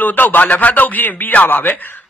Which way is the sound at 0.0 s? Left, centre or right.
Left.